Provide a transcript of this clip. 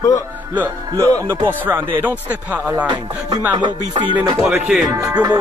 Look, look, look, I'm the boss round here. Don't step out of line. You man won't be feeling the bollocking. You're more